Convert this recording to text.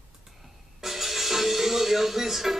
Can you let me out, please?